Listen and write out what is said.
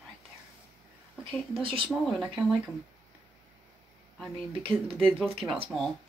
Right there. Okay, and those are smaller, and I kind of like them. I mean, because they both came out small.